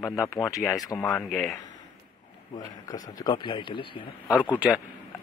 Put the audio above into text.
बंदा पहुंच गया, इसको मान गए। कसम से काफी हाइट है इसकी ना। और कुछ है।